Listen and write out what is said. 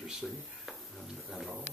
Singh and all.